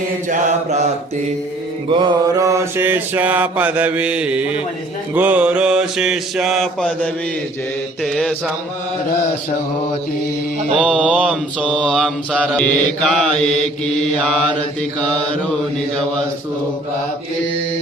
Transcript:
च्या प्राप्ती. गुरु शिष्य पदवी, गुरु शिष्य पदवी जेथे रस होती. ओम सोहम सर एकाएकी आरती करू निज वस्तू प्राप्ती.